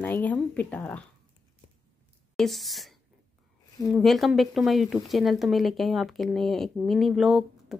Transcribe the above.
बनाएंगे हम पिटारा। इस welcome back to my YouTube channel. तो मैं लेके आई हूँ आपके लिए एक मिनी व्लॉग। तो।